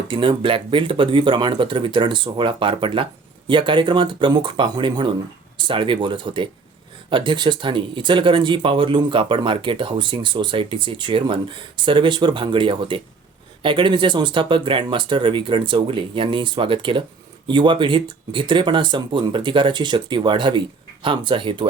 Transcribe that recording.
वतीनं black belt पदवी प्रमाणपत्र वितरण सोहळा पार पडला. या कार्यक्रमात प्रमुख पाहुणे म्हणून साळवे बोलत होते. अध्यक्षस्थानी इचलकरंजी पॉवरलूम कापड मार्केट हाऊसिंग सोसायटीचे चेअरमन सर्वेश्वर भांगडिया होते. अकॅडमीचे संस्थापक ग्रँडमास्टर रविकिरण चौगुले यांनी स्वागत केलं. युवा पिढीत भित्रेपणा संपून प्रतिकाराची शक्ती वाढावी हा आमचा हेतू.